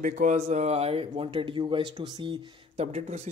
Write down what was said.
Because I wanted you guys to see the update procedure.